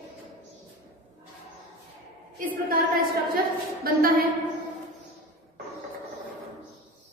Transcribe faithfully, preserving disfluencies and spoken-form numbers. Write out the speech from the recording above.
इस प्रकार का स्ट्रक्चर बनता है।